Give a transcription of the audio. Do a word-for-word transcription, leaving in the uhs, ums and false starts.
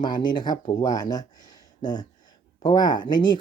มาณนี้นะครับ ผมว่านะ นะเพราะว่าในนี้